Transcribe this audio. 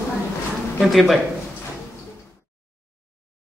Întrebări?